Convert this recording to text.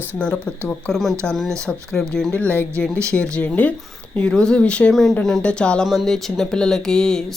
చూస్తున్నారో ప్రతి ఒక్కరూ మన ఛానల్ని సబ్స్క్రైబ్ చేయండి, లైక్ చేయండి, షేర్ చేయండి. ఈరోజు విషయం ఏంటంటే చాలామంది చిన్నపిల్లలకి